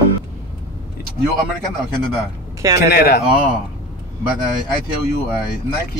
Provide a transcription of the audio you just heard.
You American or Canada? Canada. Canada. Oh, but I tell you, 90.